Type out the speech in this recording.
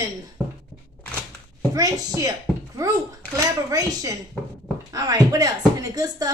Friendship, group, collaboration. All right, what else? And the good stuff.